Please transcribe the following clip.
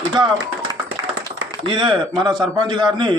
ఇక ఇదే మన సర్పంచ్ గారిని.